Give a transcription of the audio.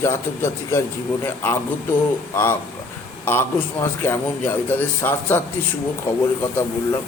জাতক জাতিকার জীবনে আগত আগস্ট মাস কেমন যাবে তাদের 7-7টি শুভ খবরের কথা বললাম।